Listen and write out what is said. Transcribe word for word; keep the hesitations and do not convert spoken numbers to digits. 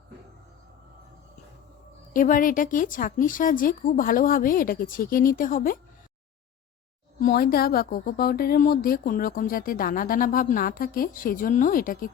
এবার এটাকে ছাঁকনির সাহায্যে খুব ভালোভাবে এটাকে ছেঁকে নিতে হবে। ময়দা বা কোকো পাউডারের মধ্যে কোনো রকম যাতে দানা দানা ভাব না থাকে, সেজন্য এটাকে।